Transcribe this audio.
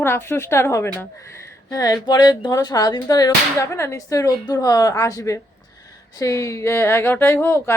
আফসোসটা আর হবে না। হ্যাঁ, এরপরে ধরো সারাদিন তো আর এরকম যাবে না, নিশ্চয়ই রোদ্দুর আসবে, সেই 11টাই হোক।